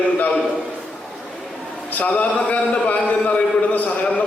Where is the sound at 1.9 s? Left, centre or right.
Left.